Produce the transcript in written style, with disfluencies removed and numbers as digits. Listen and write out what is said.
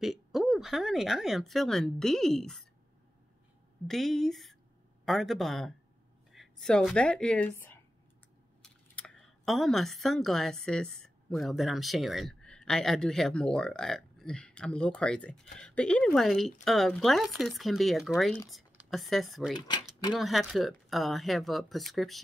Oh, honey, I am feeling these. These are the bomb. So that is all my sunglasses, well, that I'm sharing. I do have more. I'm a little crazy. But anyway, glasses can be a great accessory. You don't have to have a prescription.